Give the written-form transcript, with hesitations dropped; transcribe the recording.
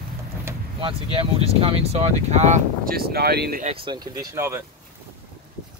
Once again, we'll just come inside the car, just noting the excellent condition of it.